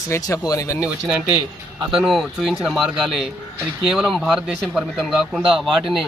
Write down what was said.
స్వేచ్ఛకు అని ఇవన్నీ వచ్చినాయంటే అతను చూపించిన మార్గాలే. అది కేవలం భారతదేశం పరిమితం కాకుండా వాటిని.